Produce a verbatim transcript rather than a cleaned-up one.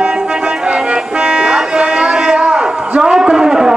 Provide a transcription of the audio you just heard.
जाओ कन्या।